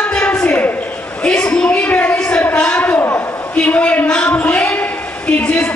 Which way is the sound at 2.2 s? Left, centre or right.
Centre.